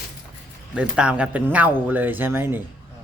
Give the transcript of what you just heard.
เดินตามกันเป็นเงาเลยใช่ไหมนี่